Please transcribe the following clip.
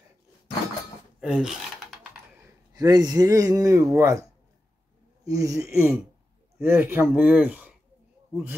They read me what is in their computer, which.